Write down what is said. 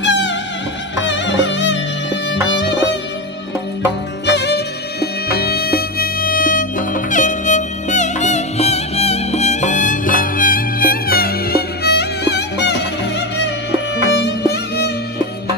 (no speech)